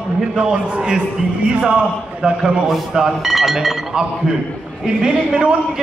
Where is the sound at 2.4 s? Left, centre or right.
Centre.